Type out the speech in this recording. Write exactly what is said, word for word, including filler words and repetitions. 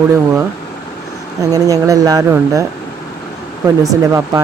കൂടി പോവാം. അങ്ങനെ ഞങ്ങളെല്ലാവരും ഉണ്ട്. പൊന്നൂസിന്റെ പപ്പ.